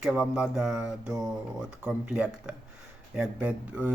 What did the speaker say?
Вам надо до от, комплекта. Якби.